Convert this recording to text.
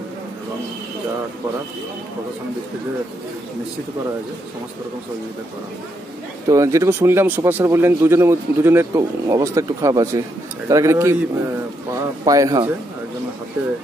এবং যা করার প্রশাসনের দিক থেকে নিশ্চিত করা হয়েছে, সমস্ত রকম সহযোগিতা করা হবে। তো যেটুকু শুনলাম সুপার স্যার বললেন দুজনের একটু অবস্থা একটু খারাপ আছে, তারা কি পা পায়ে, হ্যাঁ, একজনের হাতে।